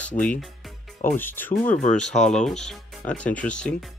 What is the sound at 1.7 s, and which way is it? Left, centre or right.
Speech, left.